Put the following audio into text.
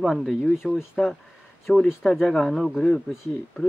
1で優勝した勝利したジャガーのグループ C プロ。